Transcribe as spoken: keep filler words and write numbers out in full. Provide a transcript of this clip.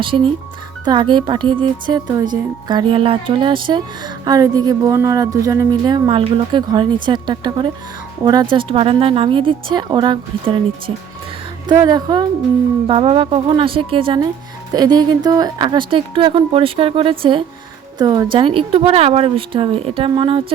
আসেনি, তো আগেই পাঠিয়ে দিয়েছে। তো ওই যে গাড়িওয়ালা চলে আসে, আর ওইদিকে বোন ওরা দুজনে মিলে মালগুলোকে ঘরে নিচ্ছে একটা একটা করে। ওরা জাস্ট বারান্দায় নামিয়ে দিচ্ছে, ওরা ভিতরে নিচ্ছে। তো দেখো বাবা বা কখন আসে কে জানে। তো এদিকে কিন্তু আকাশটা একটু এখন পরিষ্কার করেছে, তো জানি একটু পরে আবার বৃষ্টি হবে, এটা মনে হচ্ছে।